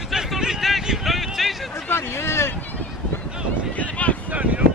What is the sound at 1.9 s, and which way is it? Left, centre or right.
Speech, left.